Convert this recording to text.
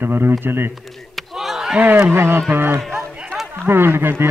रोहित चले और वहां पर बोल्ड कर दिया।